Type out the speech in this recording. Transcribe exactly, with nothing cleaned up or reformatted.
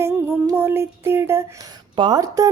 எங்கும் ஒலித்திட பார்த்த.